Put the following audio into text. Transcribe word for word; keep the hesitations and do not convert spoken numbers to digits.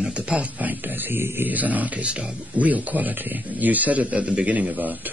Of the Pathfinders. He, he is an artist of real quality. You said at, at the beginning of our